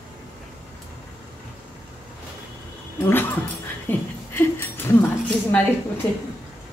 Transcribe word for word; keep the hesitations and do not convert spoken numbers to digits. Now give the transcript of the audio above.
ମାଚିସ୍ ମାରି ଗୋଟେ।